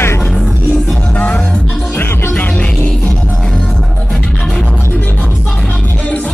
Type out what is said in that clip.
Replica.